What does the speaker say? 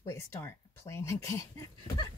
We start playing again.